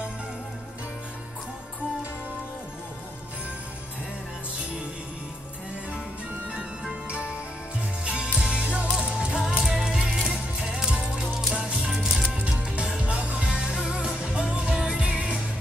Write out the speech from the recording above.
心を照らしてる。君の影に手を伸ばし、溢れる想いに。